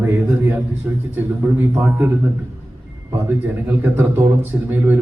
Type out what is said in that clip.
ഏത് റിയാലിറ്റി ഷോയ്ക്ക് ചെല്ലുമ്പോഴും ഈ പാട്ട് ഇടുന്നുണ്ട്. അപ്പൊ അത് ജനങ്ങൾക്ക് എത്രത്തോളം സിനിമയിൽ.